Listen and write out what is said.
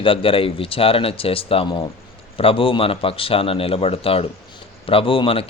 దగ్గర విచారణ చేస్తామో ప్రభువు మన పక్షాన నిలబడతాడు. ప్రభువు మనకి.